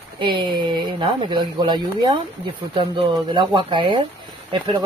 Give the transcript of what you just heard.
Nada, me quedo aquí con la lluvia, disfrutando del agua caer. Espero que